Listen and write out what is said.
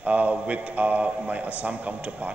with my Assam counterpart.